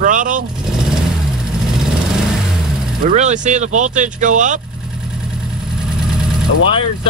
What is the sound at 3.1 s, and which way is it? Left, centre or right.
Speech, right.